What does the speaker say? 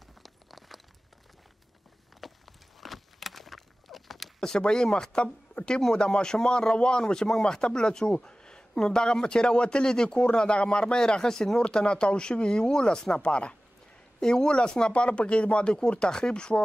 سبایي مکتب ټیم مو د ماشومان روان و چې موږ مکتب له ځو، نو دغه چې راوتلي دي کور نه، دغه مرمۍ راخیستې، نور ته نه تاو شوي 11 نفره، 11 نفر پکې ما د کور تخریب شو.